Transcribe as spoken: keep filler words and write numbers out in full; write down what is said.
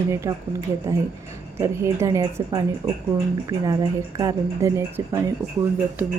धने टाकून घेत आहे. तर हे धण्याचं पाणी उकळून पिणार आहे, कारण धण्याचे पाणी उकळून जर तुम्ही.